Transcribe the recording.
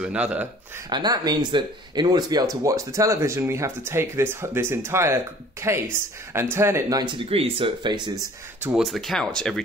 Another. And that means that in order to be able to watch the television, we have to take this entire case and turn it 90 degrees so it faces towards the couch every